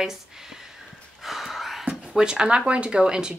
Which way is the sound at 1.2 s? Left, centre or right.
Centre.